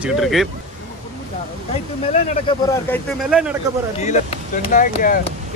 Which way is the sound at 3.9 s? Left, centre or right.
Centre.